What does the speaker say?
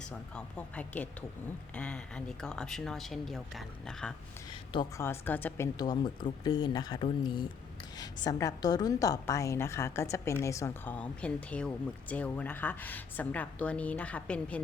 ส่วนของพวกแพ็กเกจถุงอันนี้ก็ optional เช่นเดียวกันนะคะ ตัว Cross ก็จะเป็นตัวหมึกลูกลื่นนะคะ รุ่นนี้ สำหรับตัวรุ่นต่อไปนะคะ ก็จะเป็นในส่วนของ Pentel หมึกเจลนะคะสำหรับตัวนี้นะคะเป็น